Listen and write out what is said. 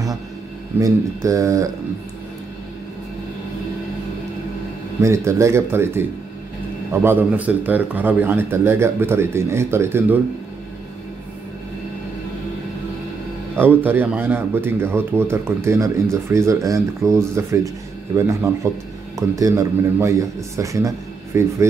من التلاجة بطريقتين، أو بعد ما بنفصل التيار الكهربي عن التلاجة بطريقتين. إيه الطريقتين دول؟ أول طريقة معانا putting a hot water container in the freezer and close the fridge. يبقى ان إحنا نحط container من المية الساخنة في الفريزر.